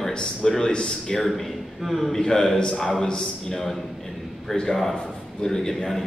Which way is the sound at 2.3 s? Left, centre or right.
Left.